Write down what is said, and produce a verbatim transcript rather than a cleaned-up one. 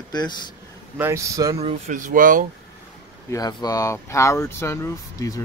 This nice sunroof as well. You have a powered sunroof. These are